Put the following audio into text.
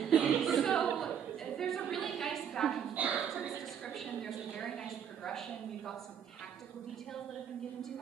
So there's a really nice back and forth to this description. There's a very nice progression. We've got some tactical details that have been given to